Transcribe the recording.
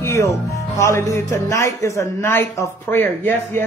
Healed. Hallelujah. Tonight is a night of prayer. Yes, yes.